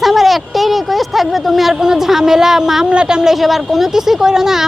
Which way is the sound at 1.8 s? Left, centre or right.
Centre.